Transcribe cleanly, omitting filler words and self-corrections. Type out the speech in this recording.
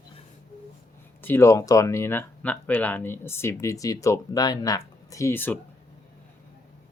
ที่ลองตอนนี้นะ ณ เวลานี้ 10 DG ตบได้หนักที่สุด